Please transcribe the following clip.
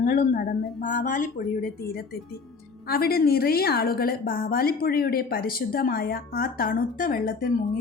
ഞങ്ങളും നടന്ന് ബാവാലിപ്പുഴയുടെ തീരത്തെത്തി. അവിടെ നിറയെ ആളുകൾ ബാവാലിപ്പുഴയുടെ പരിശുദ്ധമായ ആ തണുത്ത വെള്ളത്തിൽ മുങ്ങി.